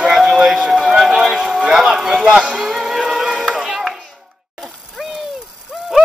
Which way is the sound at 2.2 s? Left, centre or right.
Centre.